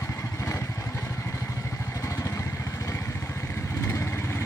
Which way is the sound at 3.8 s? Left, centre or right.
Left.